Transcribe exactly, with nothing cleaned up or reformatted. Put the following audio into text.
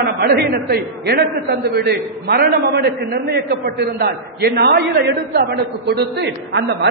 பலகீனத்தை எனக்கு தந்துவிடு. மரணம் அவனுக்கு நிர்ணயிக்கப்பட்டிருந்தால் என் ஆயுளை எடுத்து அவனுக்கு கொடுத்து அந்த.